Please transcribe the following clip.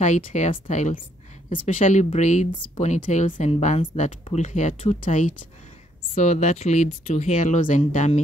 Tight hairstyles, especially braids, ponytails and buns that pull hair too tight, so that leads to hair loss and damage.